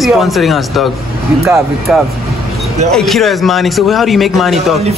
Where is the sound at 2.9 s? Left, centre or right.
Centre.